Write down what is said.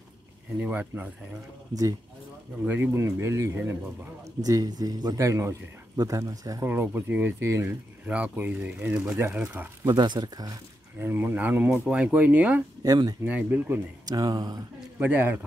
એની વાત ના થાય. જી. ગરીબની બેલી છે ને બાબા. જી જી. બધાયનો છે. બધાનો છે. કરોડોપતિ હોય તે લાખ હોય છે, એને બધા સરખા. બધા સરખા. એને નાનું મોટું અહીં કોઈ નહીં. હા, એમ ને? નહીં, બિલકુલ નહીં. હા, બધા સરખા.